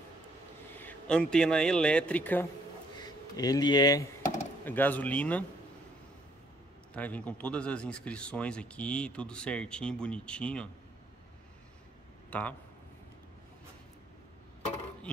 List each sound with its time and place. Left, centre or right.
0.7 s a man's voice: centre
6.9 s speech: centre
12.3 s a man's voice: centre